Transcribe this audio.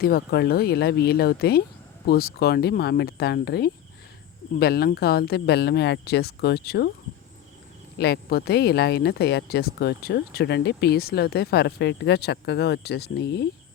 ప్రతి ఒక్కళ్ళు ఇలా వీలవుతే పూసుకోండి మామిడి తాండ్రి. బెల్లం కావాలితే బెల్లం యాడ్ చేసుకోవచ్చు, లేకపోతే ఇలా అయినా తయారు చేసుకోవచ్చు. చూడండి, పీసులు అయితే పర్ఫెక్ట్గా చక్కగా వచ్చేసినాయి.